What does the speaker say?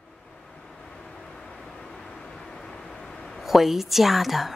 回家的。